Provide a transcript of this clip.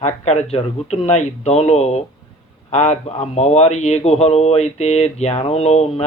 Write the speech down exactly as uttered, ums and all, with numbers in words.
అక్కడ జరుగుతున్న యుద్ధంలో ఆ అమ్మవారు ఏ గుహలో అయితే ధ్యానంలో ఉన్న.